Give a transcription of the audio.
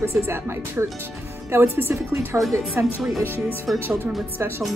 Services at my church that would specifically target sensory issues for children with special